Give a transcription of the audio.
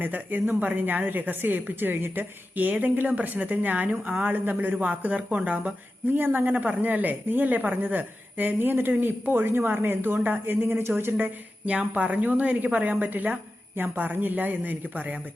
ഇത് എന്നും പറഞ്ഞ് ഞാനൊരു രഹസ്യം ഏൽപ്പിച്ചു കഴിഞ്ഞിട്ട് ഏതെങ്കിലും പ്രശ്നത്തിൽ ഞാനും ആ ആളും തമ്മിലൊരു വാക്കുതർക്കം ഉണ്ടാകുമ്പോൾ നീ അന്നങ്ങനെ പറഞ്ഞതല്ലേ, നീയല്ലേ പറഞ്ഞത്, നീ എന്നിട്ട് പിന്നെ ഇപ്പോൾ ഒഴിഞ്ഞു മാറണേ എന്തുകൊണ്ടാ എന്നിങ്ങനെ ചോദിച്ചിട്ടുണ്ടെങ്കിൽ ഞാൻ പറഞ്ഞു എന്നും എനിക്ക് പറയാൻ പറ്റില്ല, ഞാൻ പറഞ്ഞില്ല എന്നും എനിക്ക് പറയാൻ പറ്റില്ല.